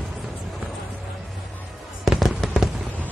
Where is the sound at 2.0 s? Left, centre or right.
Centre.